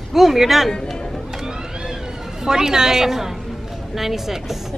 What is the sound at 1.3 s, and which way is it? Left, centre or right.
Vehicle, centre.